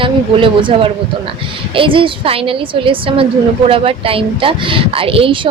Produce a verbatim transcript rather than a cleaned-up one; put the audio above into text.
আমি বলে বোঝাবার মতো না। এই যে ফাইনালি চলে এসেছে আমার ধুনো পোড়াবার টাইমটা। আর এই।